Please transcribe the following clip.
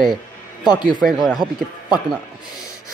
Fuck you, Franklin. I hope you get fucking.